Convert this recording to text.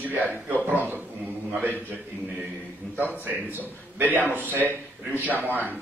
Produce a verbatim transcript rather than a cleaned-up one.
Io ho pronto una legge in, in tal senso, vediamo se riusciamo anche.